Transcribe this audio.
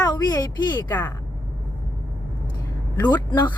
าว VIP กะหลุดเนาะ